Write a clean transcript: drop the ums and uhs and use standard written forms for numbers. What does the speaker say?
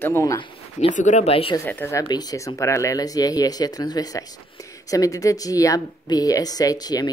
Então vamos lá. Na figura abaixo, as retas A, B e C são paralelas e R e S é transversais. Se a medida de AB é 7 e a